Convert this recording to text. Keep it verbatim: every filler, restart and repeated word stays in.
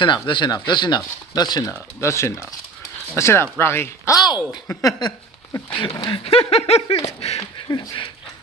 Enough, that's enough, that's enough, that's enough, that's enough. That's enough, Rocky. Ow!